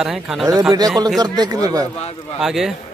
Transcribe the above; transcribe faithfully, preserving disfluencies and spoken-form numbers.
रहे हैं, खाना वाना खाते अरे वीडियो कॉलिंग कर हैं, फिर देख ले भाई। आगे।